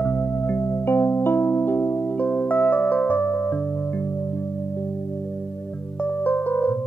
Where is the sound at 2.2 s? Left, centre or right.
Left.